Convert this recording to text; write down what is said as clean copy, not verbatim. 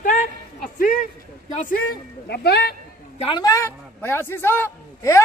80, 81, 90, 91, 8200।